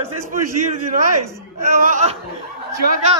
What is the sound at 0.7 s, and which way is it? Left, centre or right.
Speech, right.